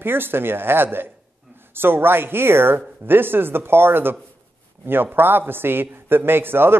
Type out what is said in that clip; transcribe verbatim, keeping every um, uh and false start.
pierced him yet, had they? So right here, this is the part of the you know, prophecy that makes the other